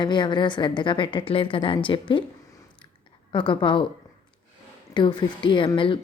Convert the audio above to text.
అవి ఎవరో శ్రద్ధగా పెట్టట్లేదు కదా అని చెప్పి ఒక పావు 250 ml.